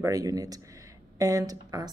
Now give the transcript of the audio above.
Unit and